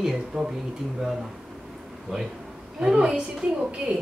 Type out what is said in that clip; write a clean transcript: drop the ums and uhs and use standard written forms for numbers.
He has not been eating well lah. Why? No, he's eating okay.